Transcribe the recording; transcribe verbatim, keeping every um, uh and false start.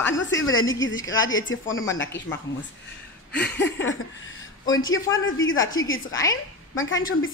Anders sehen, weil der Niki sich gerade jetzt hier vorne mal nackig machen muss. Und hier vorne, wie gesagt, hier geht's rein. Man kann schon ein bisschen